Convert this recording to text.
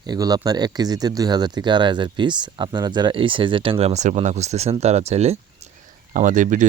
এগুলো আপনার 1 কেজিতে 2000 থেকে 2500 পিস। আপনারা যারা এই সাইজের ট্যাংরা মাছের পোনা খুঁজতেছেন তারা চাইলে আমাদের ভিডিও।